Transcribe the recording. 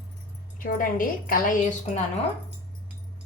చూడండి, కళాయి వేసుకున్నాను.